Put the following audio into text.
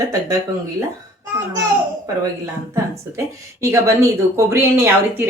ತೆಗ್ದಾಕಂಗಿಲ್ಲ, ಪರವಾಗಿಲ್ಲ ಅಂತ ಅನಿಸುತ್ತೆ. ಈಗ ಬನ್ನಿ, ಇದು ಕೊಬ್ಬರಿ ಎಣ್ಣೆ ಯಾವ ರೀತಿ.